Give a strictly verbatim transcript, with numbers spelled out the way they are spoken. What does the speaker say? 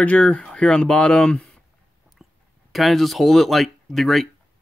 Here on the bottom, kind of just hold it like the Great.